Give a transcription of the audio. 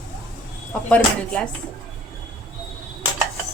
Upper middle class.